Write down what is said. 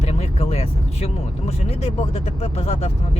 Прямих колесах. Чому? Тому що, не дай Бог, ДТП, позаду автомобіль.